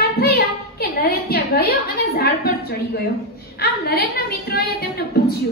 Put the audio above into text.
થયા કે નરેન ત્યાં ગયો અને ઝાડ પર ચડી ગયો. આમ નરેનના મિત્રોએ તેમને પૂછ્યું.